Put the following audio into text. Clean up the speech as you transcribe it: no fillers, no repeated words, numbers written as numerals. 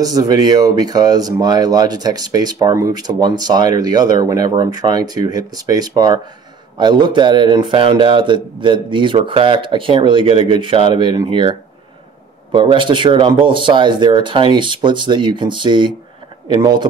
This is a video because my Logitech spacebar moves to one side or the other whenever I'm trying to hit the spacebar. I looked at it and found out that these were cracked. I can't really get a good shot of it in here. But rest assured, on both sides there are tiny splits that you can see in multiple